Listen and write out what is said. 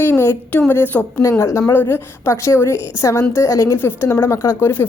ഏറ്റവും വലിയ സ്വപ്നങ്ങൾ നമ്മളൊരു പക്ഷേ ഒരു സെവൻത്ത് അല്ലെങ്കിൽ ഫിഫ്ത്ത്, നമ്മുടെ മക്കളൊക്കെ ഒരു